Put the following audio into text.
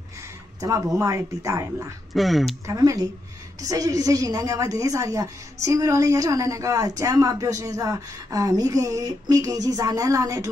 ကျမဘောမရဲ့ပီတာတယ်မလား။ อืม ဒါပေမဲ့လေ တစ်စိတ်ရှိတစ်စိတ်ရှိ နိုင်ငံပိုင်သတင်းစာတွေက စင်ပြီးတော့လေ ရထားနိုင်ငံက ကျမ်းမာပျော်ရွှင်စွာ အာမိခင်ကြီးဇာနန်းလာနဲ့အတူ။